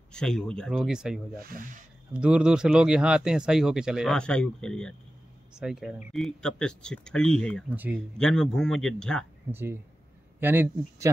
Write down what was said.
सही हो जाता है, रोगी सही हो जाता है। दूर दूर से लोग यहाँ आते हैं, सही होके चले जाते हैं। हाँ, सही होके चले जाते हैं। सही कह रहे हैं। तपस्थली है यहाँ। जी। जन्मभूमि अयोध्या। जी, यानी।